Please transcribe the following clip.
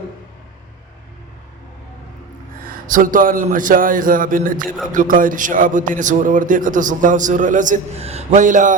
സുൽത്താൻ മഷായിഖ് അബിൻ നജീബ് അബ്ദുൽ ഖാദിർ ഷഹാബുദ്ദീൻ സൂറവർദി ഖദ്ദസല്ലാഹു സിറ അൽ അസീസ് വഇലാ.